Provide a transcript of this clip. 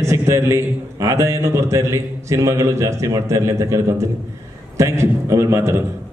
ಸಿಗ್ತಾ ಇರಲಿ, ಆದಾಯನೂ ಬರ್ತಾ ಇರಲಿ, ಸಿನಿಮಾಗಳು ಜಾಸ್ತಿ ಮಾಡ್ತಾ ಇರಲಿ ಅಂತ ಕೇಳ್ಕೊತೀನಿ. Thank you. ಆಮೇಲೆ ಮಾತಾಡೋಣ.